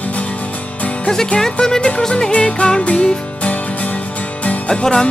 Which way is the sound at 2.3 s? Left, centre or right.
Left.